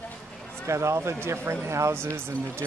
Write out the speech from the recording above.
It's got all the different houses and the